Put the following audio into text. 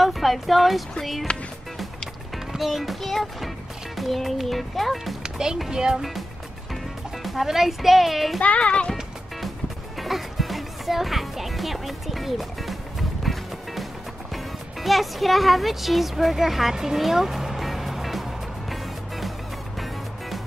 $5, please. Thank you. Here you go. Thank you. Have a nice day. Bye. I'm so happy. I can't wait to eat it. Yes, can I have a cheeseburger Happy Meal?